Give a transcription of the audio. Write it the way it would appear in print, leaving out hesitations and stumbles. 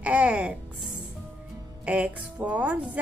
X. X for